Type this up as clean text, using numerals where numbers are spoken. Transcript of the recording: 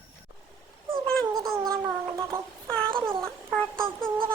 ഇവളെന്തിനാ ഇങ്ങനെ മോങ്ങുന്നത്? സാരമില്ല, പോട്ടെ. നിന്റെ.